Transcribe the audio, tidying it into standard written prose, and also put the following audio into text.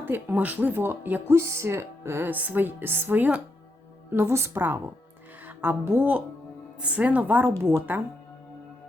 Можливо, якусь свою нову справу, або це нова робота.